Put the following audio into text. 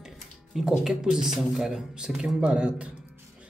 Em qualquer posição, cara. Isso aqui é um barato.